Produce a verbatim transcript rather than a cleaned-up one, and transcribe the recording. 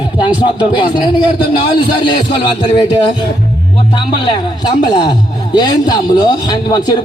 Pension వద్దు. President గారితో నాలుగు సార్లు వేసుకోవాలి వంతలు వేట. ఓ తంబలు లేరా? తంబలా? ఏం తంబులు? అంటే మన చెరుకు.